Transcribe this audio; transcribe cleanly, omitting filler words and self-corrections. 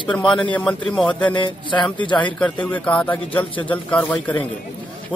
इस पर माननीय मंत्री महोदय ने सहमति जाहिर करते हुए कहा था कि जल्द से जल्द कार्रवाई करेंगे।